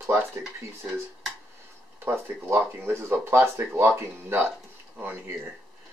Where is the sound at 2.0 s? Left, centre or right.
Right.